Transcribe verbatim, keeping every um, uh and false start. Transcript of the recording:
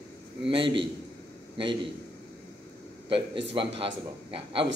Maybe, maybe, but it's one possible. Yeah, I would.